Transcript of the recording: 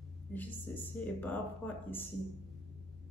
Juste ici et parfois ici.